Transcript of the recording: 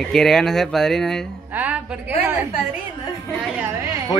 ¿Quiere ganas de ser padrino? Ah, ¿por qué? Bueno, el padrino. Ah, ya ves.